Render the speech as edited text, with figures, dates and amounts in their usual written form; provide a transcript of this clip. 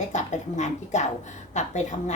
กลับไปทำงานที่เก่า กลับไปทำงาน